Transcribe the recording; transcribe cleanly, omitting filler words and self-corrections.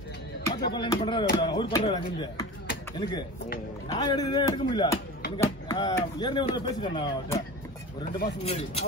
WhatsApp call என்ன பண்றாரு அவரு பண்றாரு அங்கிருந்து. எனக்கு நான் எடுக்கிறதே எடுக்க முடியல. எனக்கு ஏற்கனவே ஒரு தடவை பேசிட்டேன் நான் அவர்கிட்ட ஒரு 2 மாசம் முன்னாடி.